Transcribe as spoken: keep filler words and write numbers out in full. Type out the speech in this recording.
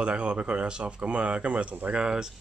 大家好，我係 Airsoft。咁啊，今日同大家。